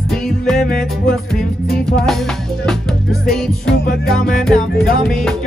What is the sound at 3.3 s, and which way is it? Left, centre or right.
Music, centre.